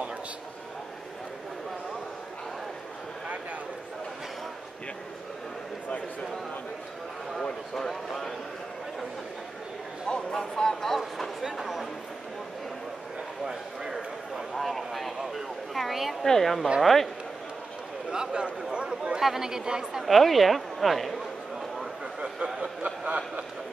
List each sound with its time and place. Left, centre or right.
7.9 s a man's voice: centre
10.0 s a sound: centre
11.4 s a man's voice: centre
13.5 s a sound: centre
14.5 s a man's voice: centre
18.1 s speech: right
19.1 s speech: centre
20.1 s a sound: centre
23.0 s speech: right